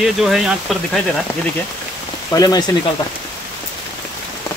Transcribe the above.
ये जो है यहाँ पर दिखाई दे रहा है, ये देखिए, पहले मैं इसे निकालता।